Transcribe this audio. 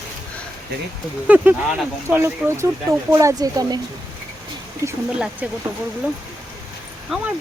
চলো, প্রচুর টোপর আছে এখানে, কি সুন্দর লাগছে গো টোপরগুলো আমার।